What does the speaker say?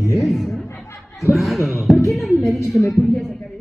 Bien. Claro. ¿Por qué nadie me ha dicho que me podía sacar?